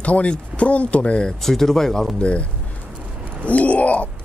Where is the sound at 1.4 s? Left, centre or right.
Centre.